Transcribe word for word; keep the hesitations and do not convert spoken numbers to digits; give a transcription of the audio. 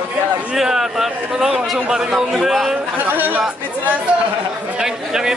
Iya, tolong langsung baringung deh. Mantap jiwa. Yang, yang.